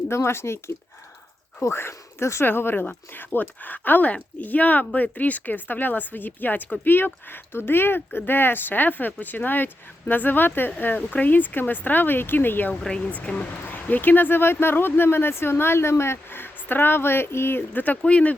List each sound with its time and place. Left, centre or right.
0.1 s speech: left
1.6 s speech: left
12.8 s speech: centre; by 17.6 s left
17.7 s speech: left